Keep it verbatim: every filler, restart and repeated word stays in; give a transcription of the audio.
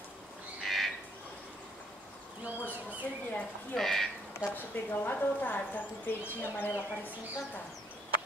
Meu amor, se você vier aqui, ó, dá pra você pegar lá da outra árvore, tá com o peitinho amarelo aparecendo pra cá.